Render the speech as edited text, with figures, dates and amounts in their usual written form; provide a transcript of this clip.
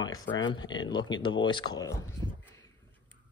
Diaphragm and looking at the voice coil.